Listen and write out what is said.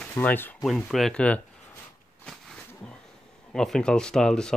Nice windbreaker. I think I'll style this